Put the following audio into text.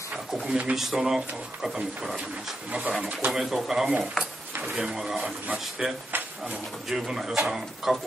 国民民主党の方も来られまして、また公明党からも電話がありまして、十分な予算確保。